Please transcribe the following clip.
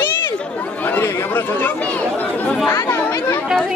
Hadi gel buraya çocuğum.